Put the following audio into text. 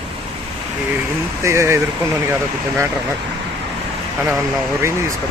ఇంత ఎదుర్కొన్నాను కాదు పెద్ద మ్యాటర్ నాకు అని అన్న ఓ రేంజ్ తీసుకొస్తాడు.